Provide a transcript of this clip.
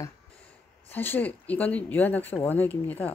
사실 이거는 유한락스 원액입니다.